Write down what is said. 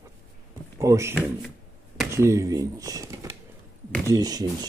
8, 9, 10.